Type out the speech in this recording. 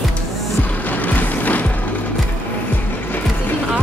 This is an